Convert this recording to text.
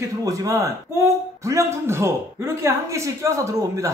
들어오지만 꼭 불량품도 이렇게 한 개씩 껴서 들어옵니다.